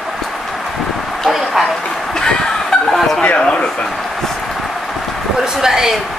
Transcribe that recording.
कतिको खाएको? कति हाल्नु ढोका? बरु सुबा ए।